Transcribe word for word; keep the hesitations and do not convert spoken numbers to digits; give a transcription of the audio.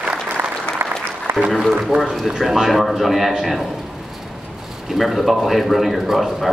Remember, Forrest was the trend Mine Martins on the axe handle. Do you remember the bufflehead running across the